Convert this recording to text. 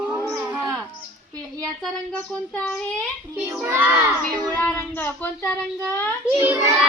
हा, याचा रंग कोणता आहे? पिवळा रंग. कोणता रंग?